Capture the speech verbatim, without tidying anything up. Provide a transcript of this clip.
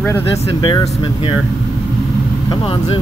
Rid of this embarrassment here. Come on, zoom.